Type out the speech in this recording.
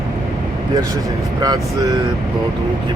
Pierwszy dzień w pracy po długim